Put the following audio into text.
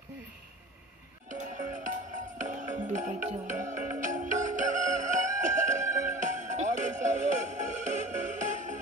Bibaijong.